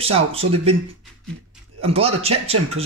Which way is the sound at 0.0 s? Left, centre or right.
Centre.